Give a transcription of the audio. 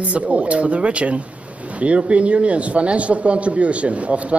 Support for the region. The European Union's financial contribution of